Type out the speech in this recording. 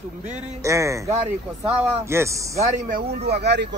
Tumbiri. Gari iko sawa. Yes. Gari imeundwa, gari iko.